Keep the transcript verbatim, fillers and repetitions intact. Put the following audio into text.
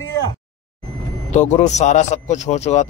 तो गुरु सारा सब कुछ हो चुका।